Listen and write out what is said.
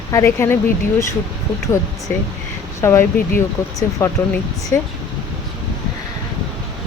আর এখানে video shoot foot হচ্ছে, সবাই ভিডিও করছে, ফটো নিচ্ছে।